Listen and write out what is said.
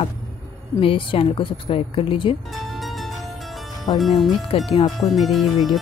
आप मेरे इस चैनल को सब्सक्राइब कर लीजिए। और मैं उम्मीद करती हूँ आपको मेरे ये वीडियो।